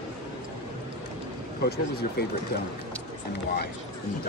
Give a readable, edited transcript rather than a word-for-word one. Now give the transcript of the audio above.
Coach, what was your favorite dunk and why?